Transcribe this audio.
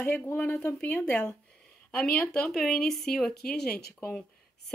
Regula na tampinha dela. A minha tampa eu inicio aqui, gente, com